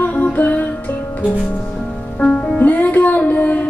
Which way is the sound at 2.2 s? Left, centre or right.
Left.